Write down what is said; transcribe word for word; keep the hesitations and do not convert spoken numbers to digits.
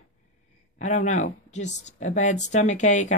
I don't know, just a bad stomach ache.